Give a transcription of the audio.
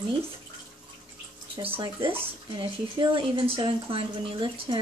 Just like this. And if you feel even so inclined, when you lift her